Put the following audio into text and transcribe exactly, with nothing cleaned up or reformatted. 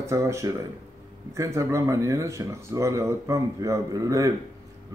המטרה שלהם. אם כן, טבלה מעניינת שנחזור עליה עוד פעם, מופיעה בלב.